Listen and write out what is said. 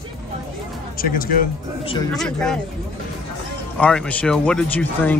Chicken's good. Michelle, your chicken good? All right, Michelle, what did you think?